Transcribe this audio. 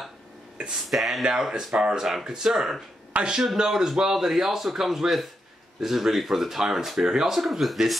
It's standout as far as I'm concerned. I should note as well that he also comes with, this is really for the Tyrantspear, he also comes with this